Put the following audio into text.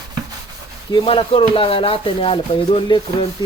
की मला करू लागायला आत्याने आलं पाहिजे. दोन लेकरं.